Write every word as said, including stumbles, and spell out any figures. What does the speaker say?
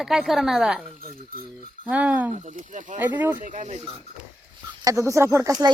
काय करणार? हा, ए दीदी उठ. आता दुसरा फड कसला?